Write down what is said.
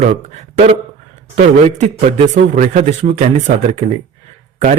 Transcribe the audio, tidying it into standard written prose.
तर वैयक्तिक पद्य सौ रेखा देशमुख यांनी सादर केले.